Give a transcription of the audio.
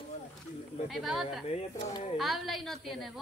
Ahí va otra. Habla y no tiene voz.